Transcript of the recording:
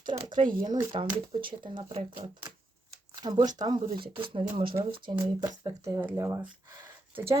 країну і там відпочити, наприклад. Або ж там будуть якісь нові можливості, нові перспективи для вас. Звичайно,